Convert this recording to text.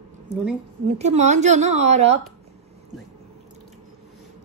नहीं। मिठे मान जाओ ना हार आप। नहीं।